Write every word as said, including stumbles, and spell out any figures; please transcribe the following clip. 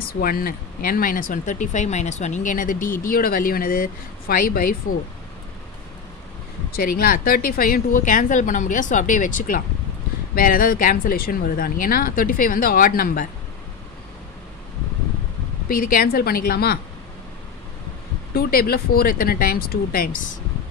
ஒன்று n minus one thirty five minus one இங்கே என்னது டி டியோட வேல்யூ என்னது five by four சரிங்களா தேர்ட்டி ஃபைவும் டூவை கேன்சல் பண்ண முடியாது ஸோ அப்படியே வச்சுக்கலாம் வேறு ஏதாவது கேன்சலேஷன் வருதான்னு ஏன்னா தேர்ட்டி ஃபைவ் வந்து ஆட் நம்பர் இப்போ இது கேன்சல் பண்ணிக்கலாமா டூ டேபிளில் ஃபோர் எத்தனை times two times.